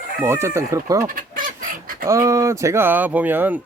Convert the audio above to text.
뭐 어쨌든 그렇고요. 제가 보면.